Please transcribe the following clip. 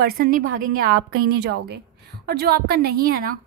Person नहीं भागेंगे, आप कहीं नहीं जाओगे। और जो आपका नहीं है ना,